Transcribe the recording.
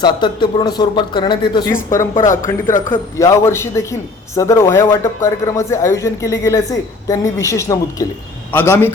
सातत्यपूर्ण स्वरूपात करण्यात येत असून तीच परंपरा अखंडित राखत यावर्षी देखील सदर वह्या वाटप कार्यक्रमाचे आयोजन केले गेल्याचे त्यांनी विशेष नमूद केले. आगामी.